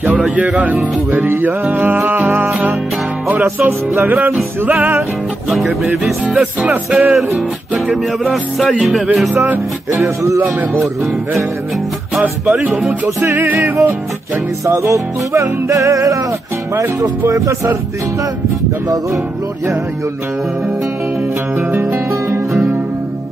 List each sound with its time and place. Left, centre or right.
0.4 s speech: right
3.5 s speech: right
5.5 s music: centre
6.2 s speech: right
7.7 s music: centre
8.3 s music: centre
9.8 s music: right
12.4 s speech: centre
13.0 s music: right
14.6 s music: right
21.8 s music: right